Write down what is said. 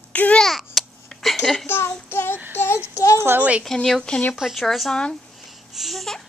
Chloe, can you put yours on?